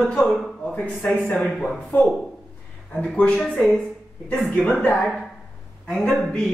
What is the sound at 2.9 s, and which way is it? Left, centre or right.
Speech, centre.